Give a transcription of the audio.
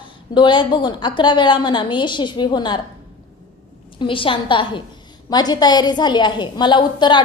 डोळ्यात बघून 11 वेळा म्हणा, मी यशस्वी होणार. मी शांत आहे. माझी तयारी झाली आहे. मला उत्तर.